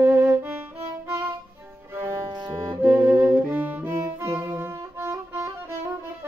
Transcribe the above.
Sol, do, ré, mi, fa.